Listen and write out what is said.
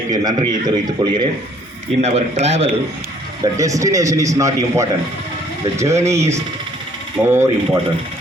நன்றியை தெரிவித்துக் கொள்கிறேன். In our travel, the destination is not important, the journey is more important.